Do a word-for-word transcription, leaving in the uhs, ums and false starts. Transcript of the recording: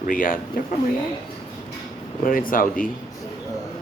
Riyadh. You're from Riyadh? We're in Saudi.